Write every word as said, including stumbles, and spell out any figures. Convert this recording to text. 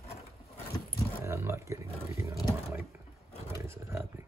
And I'm not getting the reading I want, Mike. Why is that happening?